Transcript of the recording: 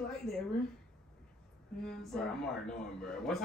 Like that, bro. You know what I'm saying? Bro, I'm already knowing, bro. Once